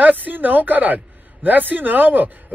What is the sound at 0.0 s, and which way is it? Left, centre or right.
A man's voice, right.